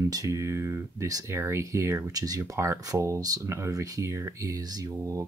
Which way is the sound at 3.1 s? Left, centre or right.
Right.